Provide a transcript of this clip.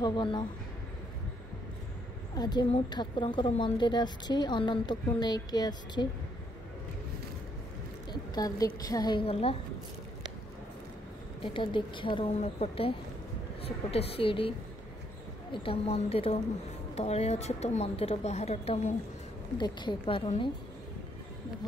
ଭବନ। ଆଜି ମୁଁ ଠାକୁରଙ୍କର ମନ୍ଦିର ଆସିଛି, ଅନନ୍ତକୁ ନେଇକି ଆସିଛି। ତାର ଦୀକ୍ଷା ହେଇଗଲା। ଏଇଟା ଦୀକ୍ଷା ରୁମ୍ ଏପଟେ, ସେପଟେ ସିଡ଼ି। ଏଇଟା ମନ୍ଦିର ତଳେ ଅଛି ତ ମନ୍ଦିର ବାହାରଟା ମୁଁ ଦେଖେଇ ପାରୁନି।